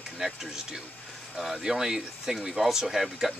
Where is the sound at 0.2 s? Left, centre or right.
Centre.